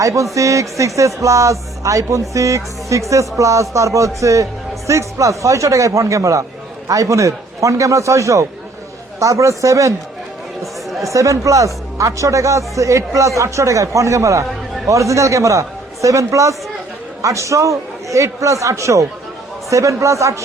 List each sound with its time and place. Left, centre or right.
0.0 s a man's voice: right
11.0 s a man's voice: right